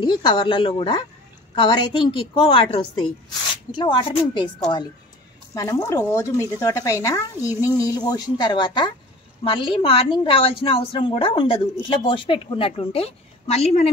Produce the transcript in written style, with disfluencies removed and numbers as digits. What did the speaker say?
కవర్లలో కూడా కవర్ అయితే ఇంకెక్కువ వాటర్ వస్తాయి. ఇట్లా వాటర్ నింపేసుకోవాలి. మనము రోజు మిద్దె తోట పైన ఈవినింగ్ నీళ్ళు పోసిన తర్వాత మళ్ళీ మార్నింగ్ రావాల్సిన అవసరం కూడా ఉండదు. ఇట్లా పోసి పెట్టుకున్నట్టుంటే మళ్ళీ మనం.